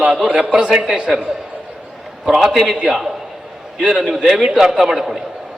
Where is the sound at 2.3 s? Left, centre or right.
Centre.